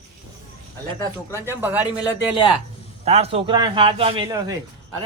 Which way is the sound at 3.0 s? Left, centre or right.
Right.